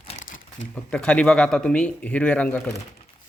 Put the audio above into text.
फक्त खाली बघा आता तुम्ही हिरव्या रंगाकडं.